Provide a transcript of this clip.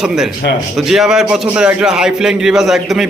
পছন্দের। হ্যাঁ। তো জিয়া ভাইয়ের পছন্দের একজোড়া হাই ফ্লাইং গিরিবাজ, একদমই।